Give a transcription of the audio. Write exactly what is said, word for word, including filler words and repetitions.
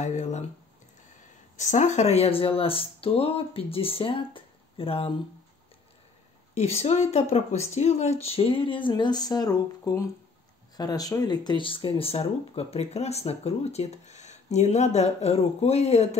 Сахара я взяла сто пятьдесят грамм. И все это пропустила через мясорубку. Хорошо, электрическая мясорубка прекрасно крутит. Не надо рукой это.